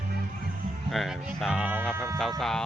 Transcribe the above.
สาวครับสาวสาว